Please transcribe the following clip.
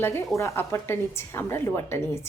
লাগে। ওরা আপারটা নিচ্ছে, আমরা লোয়ারটা নিয়েছি।